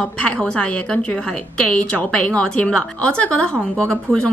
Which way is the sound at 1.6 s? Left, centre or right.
Left.